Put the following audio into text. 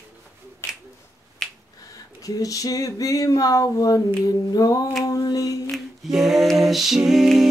Could she be my one and only? Yeah, she.